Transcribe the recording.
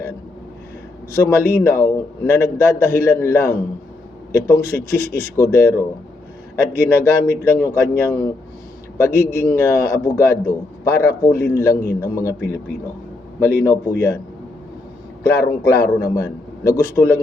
So malinaw na nagdadahilan lang itong si Chiz Escudero at ginagamit lang yung kanyang pagiging abogado para po linlangin ang mga Pilipino. Malinaw po yan. Klarong-klaro naman na gusto lang.